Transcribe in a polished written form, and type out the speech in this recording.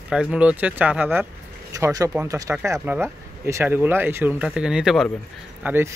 Price মূল্য হচ্ছে 4650 টাকায় আপনারা এই শাড়িগুলো এই শোরুমটা থেকে নিতে পারবেন। আর এই